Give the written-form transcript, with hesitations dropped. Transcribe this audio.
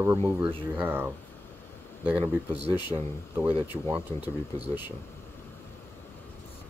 Movers you have, they're going to be positioned the way that you want them to be positioned.